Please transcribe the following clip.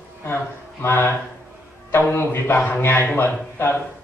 Mà trong việc làm hàng ngày của mình.